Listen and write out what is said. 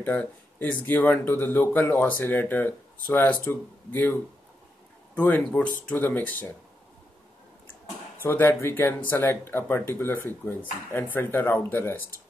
Is given to the local oscillator so as to give two inputs to the mixture, so that we can select a particular frequency and filter out the rest.